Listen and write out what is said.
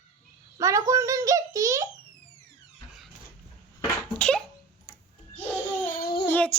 मला कोंडून घेती. याची.